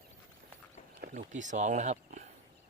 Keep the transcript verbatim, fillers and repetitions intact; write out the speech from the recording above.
ลูกที่สองนะครับ